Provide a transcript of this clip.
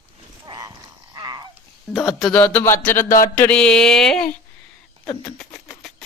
দত্ত দত্ত বাচ্চাটা দত্ত রে।